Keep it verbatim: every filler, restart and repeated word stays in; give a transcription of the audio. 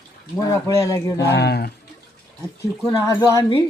मुरापळ्याला गेलो आम्ही. हा. आणि तिकून आलो आम्ही.